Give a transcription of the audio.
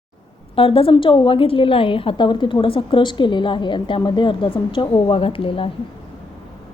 अर्धा चमचा ओवा घेतलेला आहे, हातावरती थोडासा क्रश केलेला आहे आणि त्यामध्ये अर्धा चमचा ओवा घातलेला आहे.